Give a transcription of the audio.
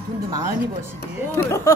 돈도 많이 버시길.